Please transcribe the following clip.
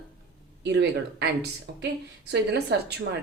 ಇರುವೆಗಳು, ants. Okay, so ಇದನ್ನು search ಮಾಡಿ.